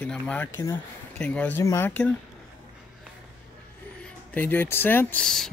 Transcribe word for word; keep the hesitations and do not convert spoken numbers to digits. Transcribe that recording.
Aqui na máquina, quem gosta de máquina, tem de oitocentos.